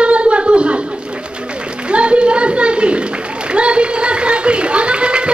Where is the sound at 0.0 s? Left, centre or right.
Right.